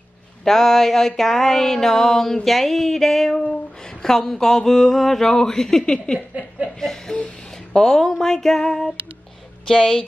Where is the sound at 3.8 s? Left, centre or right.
Centre.